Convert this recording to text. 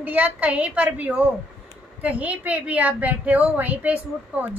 India कहीं पर भी हो, कहीं पे भी आप बैठे हो, वहीं पे सूट पहुंच।